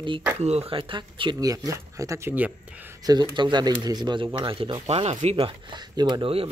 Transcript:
Đi cưa khai thác chuyên nghiệp nhé, khai thác chuyên nghiệp. Sử dụng trong gia đình thì mà dùng con này thì nó quá là VIP rồi. Nhưng mà đối với